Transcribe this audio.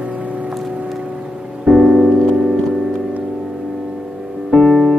(no speech)